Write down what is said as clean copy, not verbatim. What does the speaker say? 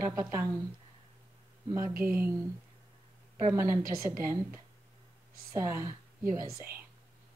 Karapatang maging permanent resident sa USA.